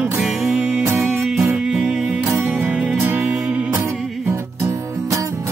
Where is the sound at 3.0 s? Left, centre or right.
Right.